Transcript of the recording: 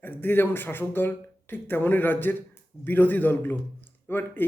একদিকে যেমন শাসক দল, ঠিক তেমনই রাজ্যের বিরোধী দলগুলো। এবার এই।